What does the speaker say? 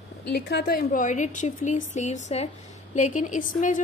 लिखा तो embroidered Schiffli sleeves है, लेकिन इसमें जो